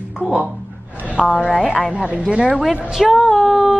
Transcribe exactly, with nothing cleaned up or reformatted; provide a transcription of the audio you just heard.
Cool. All right, I'm having dinner with Joe.